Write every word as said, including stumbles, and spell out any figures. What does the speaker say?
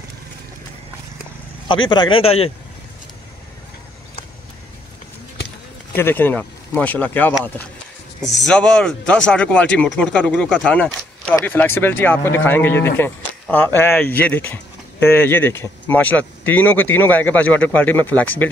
अभी प्रेग्नेंट है ये। ये देखें जनाब, माशाल्लाह क्या बात है, ज़बरदस्त अडर क्वालिटी, मुठ मुठ का रुक रुक का था ना। तो अभी फ्लेक्सिबिलिटी आपको दिखाएंगे। ये देखें आ, ए, ये देखें, ए, ये देखें माशाल्लाह तीनों के तीनों गाय के पास जो अडर क्वालिटी में फ्लेक्सिबिलिटी।